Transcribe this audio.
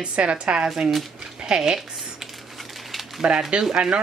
Sanitizing packs. But I